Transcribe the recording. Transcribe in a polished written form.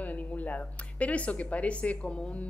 De ningún lado. Pero eso que parece como un